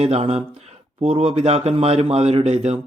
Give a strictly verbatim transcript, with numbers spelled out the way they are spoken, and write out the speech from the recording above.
പൂർവ്വപിതാക്കന്മാരും അവരുടേത്.